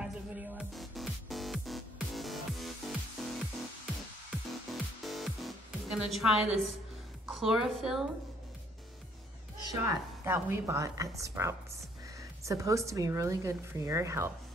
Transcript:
I'm gonna try this chlorophyll shot that we bought at Sprouts. It's supposed to be really good for your health.